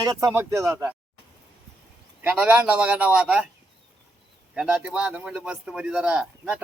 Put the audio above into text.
चमकते आता. कंडा बी आणला बघा नवा आता. कंडा ते बांधून म्हणलं मस्त मध्ये जरा.